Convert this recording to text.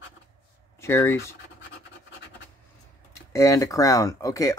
Cherries. And a crown. Okay,